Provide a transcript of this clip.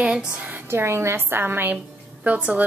And during this, I built a little